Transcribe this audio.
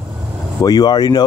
Well, you already know.